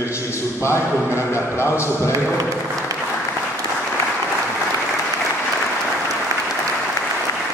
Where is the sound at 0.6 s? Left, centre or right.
Left.